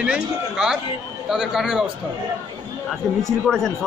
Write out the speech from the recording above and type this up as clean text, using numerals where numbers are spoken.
নেই কার্ড, তাদের কার্ডের ব্যবস্থা। আজকে মিছিল করেছেন।